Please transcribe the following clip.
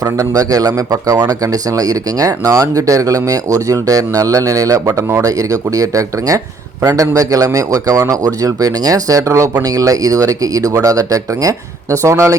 Front and back எல்லாமே பக்காவான கண்டிஷனில் இருக்குங்க. நான்கு டயர்களுமே ஒரிஜினல் டயர், நல்ல நிலையில் பட்டனோட இருக்கக்கூடிய டிராக்டருங்க. Front and back எல்லாமே பக்காவான ஒரிஜினல் பெயிண்ட்டுங்க. சேற்றளவு பணிகளில் இது வரைக்கும் ஈடுபடாத டிராக்டருங்க. இந்த சோனாலி.